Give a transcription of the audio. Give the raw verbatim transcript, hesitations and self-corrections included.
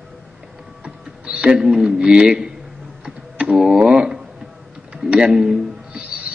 Sinh diệt của danh.